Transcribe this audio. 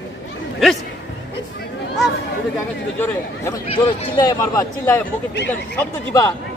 জোরে জোরে এবং জোরে চিল্লায় মারবা, চিল্লায় মুখে চিল্লায় শব্দ দিবা।